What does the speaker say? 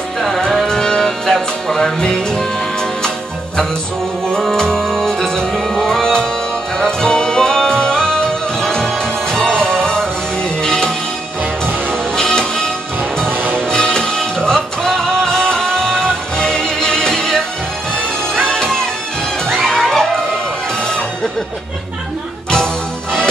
Done, that's what I mean. And this old world is a new world and a full world for me. For me.